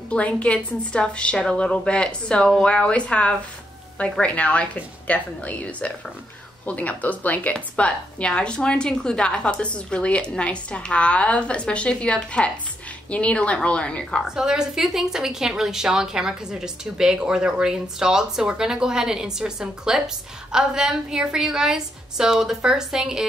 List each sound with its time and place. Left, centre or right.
0.1 s a woman's voice: centre
14.2 s a woman's voice: centre